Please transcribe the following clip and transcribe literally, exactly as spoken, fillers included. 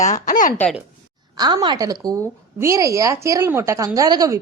అని అంటాడు. ఆ మాటలకు వీరయ్య చీరల మూట కంగారుగా.